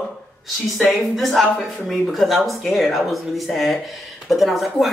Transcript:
She saved this outfit for me because I was scared. I was really sad. But then I was like, oh, I